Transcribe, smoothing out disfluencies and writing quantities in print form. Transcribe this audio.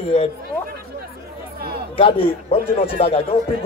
Rèd. Gade, ban m di nou yon ti bagay. Gen anpil.